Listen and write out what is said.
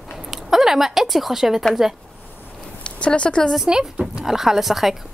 בוא נראה מה אתי חושבת על זה. רוצה לעשות לזה sniff? הלכה לשחק.